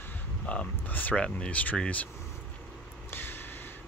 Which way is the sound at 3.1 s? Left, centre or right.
Left.